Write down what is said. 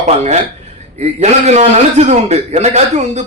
பார்ப்பாங்க. எனக்கு நான் நினைச்சது உண்டு, என்னைக்காச்சும் வந்து.